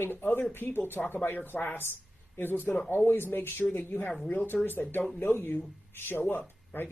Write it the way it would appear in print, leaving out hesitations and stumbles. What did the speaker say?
Other people talk about your class is what's going to always make sure that you have realtors that don't know you show up, right?